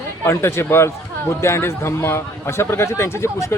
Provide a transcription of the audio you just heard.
Untouchables, Buddha and his Dhamma, अशा प्रकारचे त्यांचे जे पुष्कळ.